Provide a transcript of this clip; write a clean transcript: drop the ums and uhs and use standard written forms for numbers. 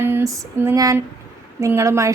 friends, ഇന്ന് ഞാൻ നിങ്ങളുമായി